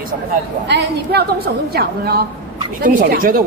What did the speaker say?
什么态度啊？哎，你不要动手动脚的哦。你动手，你觉得？